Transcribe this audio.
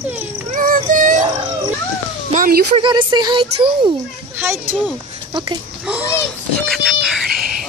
Nothing. Mom, you forgot to say hi too. Hi too. Okay. Look at the birdie.